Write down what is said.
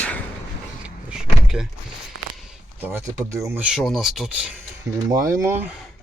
Шинки. Давайте подивимось, що у нас тут ми маємо.